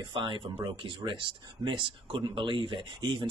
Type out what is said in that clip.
5 and broke his wrist. Miss couldn't believe it, even.